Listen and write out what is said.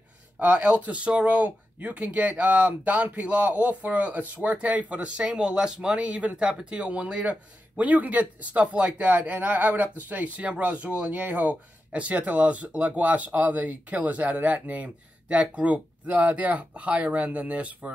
El Tesoro. You can get Don Pilar, all for a Suerte for the same or less money, even a Tapatio 1 liter. When you can get stuff like that, and I would have to say Siembra Azul Añejo and Siete Leguas are the killers out of that name, that group. They're higher end than this for